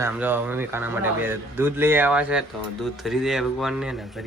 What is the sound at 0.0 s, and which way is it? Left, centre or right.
Speech, centre.